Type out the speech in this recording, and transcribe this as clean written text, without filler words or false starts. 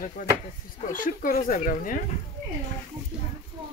Jak ładnie to wszystko szybko rozebrał, nie?